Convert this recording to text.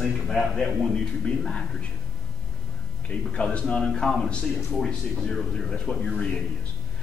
Think about that one nutrient being nitrogen. Okay, because it's not uncommon to see a 4600. That's what urea is.